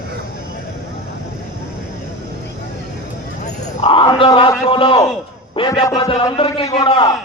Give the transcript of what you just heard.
ఆంధ్ర రాష్ట్రంలో పేద ప్రజలందరికీ కూడా.